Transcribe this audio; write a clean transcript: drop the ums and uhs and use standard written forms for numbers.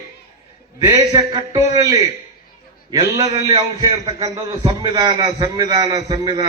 ದೇಶ ಕಟ್ಟೋದ್ರಲ್ಲಿ ಎಲ್ಲದರಲ್ಲಿ ಅಂಶ ಇರತಕ್ಕಂಥದ್ದು ಸಂವಿಧಾನ, ಸಂವಿಧಾನ, ಸಂವಿಧಾನ.